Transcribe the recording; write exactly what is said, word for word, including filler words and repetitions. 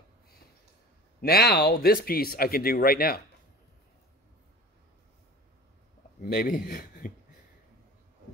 Now, this piece I can do right now. Maybe.